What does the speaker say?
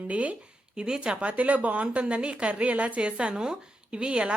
ఇది చపాతీలో బాగుంటుందని ఈ కర్రీ ఎలా చేశాను. ఇవి ఎలా